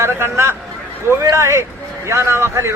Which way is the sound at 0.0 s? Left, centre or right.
Right.